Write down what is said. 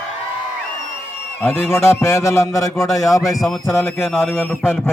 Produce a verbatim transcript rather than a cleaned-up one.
అది కూడా పేదలందరికీ కూడా యాభై సంవత్సరాలకే నాలుగు వేల రూపాయలు.